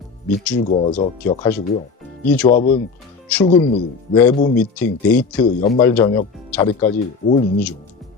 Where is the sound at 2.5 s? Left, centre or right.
Left.